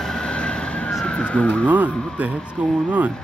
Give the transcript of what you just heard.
Something's going on. What the heck's going on?